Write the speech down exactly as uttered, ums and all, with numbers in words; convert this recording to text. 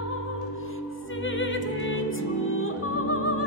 Seht eens hoe.